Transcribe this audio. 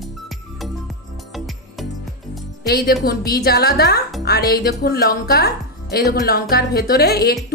এই দেখুন বীজ আলাদা, আর এই দেখুন লঙ্কা, এই দেখুন লঙ্কার ভেতরে একটু।